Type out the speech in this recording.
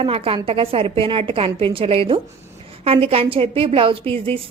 నాకు అంతగా సరిపోయినట్టు కనిపించలేదు. అందుకని చెప్పి బ్లౌజ్ పీస్.